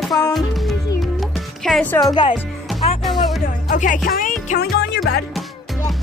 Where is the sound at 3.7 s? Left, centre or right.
Left.